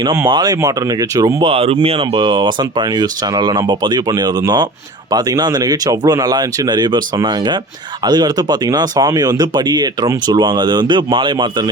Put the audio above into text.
மாலை மாற்ற நிகழ்ச்சி ரொம்ப அருமையாக நம்ம வசந்த் பழனி நியூஸ் சேனலில் நம்ம பதிவு பண்ணியிருந்தோம். பார்த்திங்கன்னா அந்த நிகழ்ச்சி அவ்வளோ நல்லா இருந்துச்சு, நிறைய பேர் சொன்னாங்க. அதுக்கடுத்து பார்த்திங்கன்னா சுவாமி வந்து படியேற்றம்னு சொல்லுவாங்க. அது வந்து மாலை மாற்ற.